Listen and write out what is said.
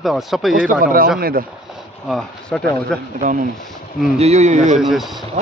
त सबै यही बाटो आउँछ। आउनु नि त। सट्टै आउँछ। यता आउनु न। यो।